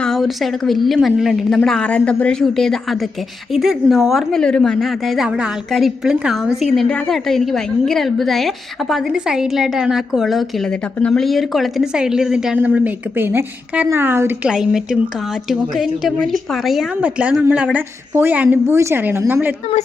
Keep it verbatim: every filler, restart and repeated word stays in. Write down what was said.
ആ ഒരു സൈഡൊക്കെ വലിയ മനകളുണ്ട്. നമ്മുടെ ആറാം തമ്പുരാൻ ഷൂട്ട് ചെയ്ത അതൊക്കെ. ഇത് നോർമൽ ഒരു മന, അതായത് അവിടെ ആൾക്കാർ ഇപ്പോഴും താമസിക്കുന്നുണ്ട്. അതാട്ടോ എനിക്ക് ഭയങ്കര അത്ഭുതമായ. അപ്പോൾ അതിന്റെ സൈഡിലായിട്ടാണ് ആ കുളമൊക്കെ ഉള്ളത് കേട്ടോ. അപ്പോൾ നമ്മൾ ഈ ഒരു കുളത്തിന്റെ സൈഡിലിരുന്നിട്ടാണ് നമ്മൾ മേക്കപ്പ് ചെയ്യുന്നത്. കാരണം ആ ഒരു ക്ലൈമറ്റും കാറ്റും ഒക്കെ എന്റെ മോനെ എനിക്ക് പറയാൻ പറ്റില്ല. അത് നമ്മളവിടെ പോയി അനുഭവിച്ചറിയണം. നമ്മൾ നമ്മൾ.